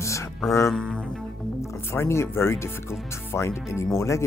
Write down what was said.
I'm finding it very difficult to find any more Lego.